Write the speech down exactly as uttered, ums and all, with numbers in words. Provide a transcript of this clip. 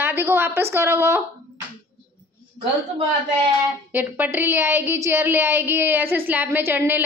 दादी को वापस करो वो। गलत बात है। ये पटरी ले आएगी, चेयर ले आएगी, ऐसे स्लैब में चढ़ने।